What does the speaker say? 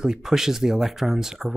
Pushes the electrons